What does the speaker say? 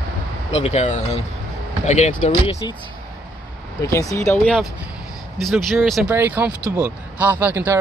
Lovely car around. I get into the rear seat. We can see that we have this luxurious and very comfortable half Alcantara.